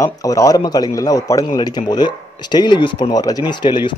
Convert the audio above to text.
அவர் ஆரம்ப காலங்களில் அவர் படங்கள் நடிக்கும் போது ஸ்டைலை யூஸ் பண்ணுவார், ரஜினி ஸ்டைலை யூஸ்.